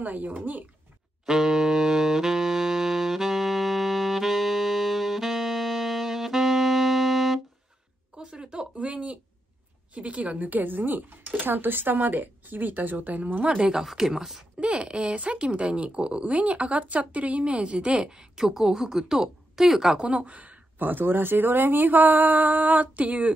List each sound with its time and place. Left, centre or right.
0.0 s speech: right
1.2 s saxophone: centre
8.2 s a sound: right
8.7 s a woman's voice: right
13.8 s speech: centre
14.6 s speech: right
18.0 s a woman's voice: right
20.1 s speech: right